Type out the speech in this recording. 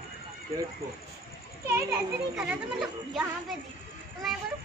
Cat को। Cat ऐसे नहीं कर रहा था, मतलब यहाँ पे थी, तो मैंने बोला।